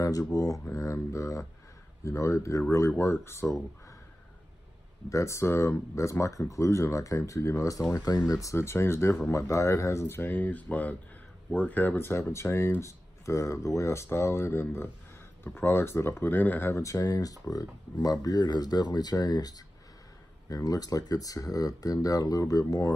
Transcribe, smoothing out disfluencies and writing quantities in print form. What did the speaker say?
Manageable, and you know, it really works. So that's my conclusion I came to. You know, that's the only thing that's changed different. My diet hasn't changed. My work habits haven't changed. The way I style it and the products that I put in it haven't changed, but my beard has definitely changed, and it looks like it's thinned out a little bit more.